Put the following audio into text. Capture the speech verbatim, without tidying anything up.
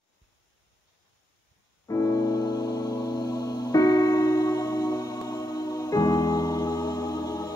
(no speech)